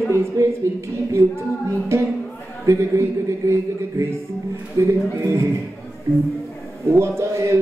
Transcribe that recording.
Grace, grace will keep you to the end. Grace, grace, grace, grace, grace, grace. What a hell.